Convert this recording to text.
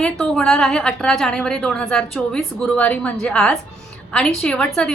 तो होणार आहे 18 जानेवारी 2024, गुरुवारी, म्हणजे आज. आणि शेवटचा